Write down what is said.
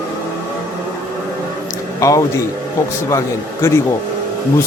아우디, 폭스바겐 그리고.